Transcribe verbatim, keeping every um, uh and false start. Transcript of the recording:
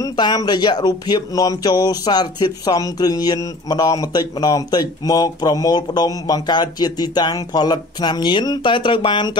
តាមរយៈរូបភាពនាំចូលសារធាតុផ្សំគ្រឿងញៀនម្ដងបន្តិចម្ដងបន្តិចមកប្រមូលផ្ដុំបង្កើតជាទីតាំងផលិតថ្នាំញៀន តែត្រូវបាន